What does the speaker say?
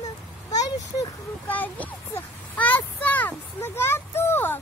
В больших рукавицах, а сам с ноготок.